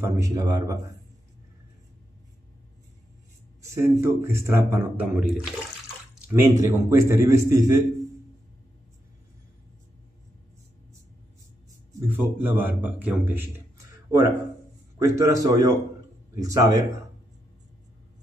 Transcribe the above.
Farmici la barba. Sento che strappano da morire. Mentre con queste rivestite mi fo la barba, che è un piacere. Ora, questo rasoio, il Saver,